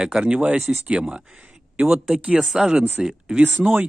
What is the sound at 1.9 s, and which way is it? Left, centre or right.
Speech, centre.